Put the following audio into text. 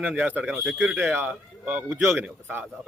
చేస్తాడు. కానీ సెక్యూరిటీ ఉద్యోగిని ఒక